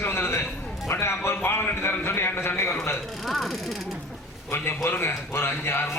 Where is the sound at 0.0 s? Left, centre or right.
Left.